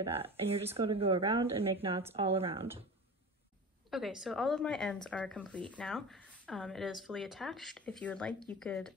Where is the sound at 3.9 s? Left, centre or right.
Centre.